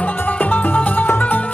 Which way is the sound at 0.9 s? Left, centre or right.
Left.